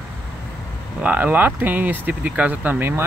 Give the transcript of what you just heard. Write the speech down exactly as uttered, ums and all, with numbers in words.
Lá, lá tem esse tipo de casa também, mas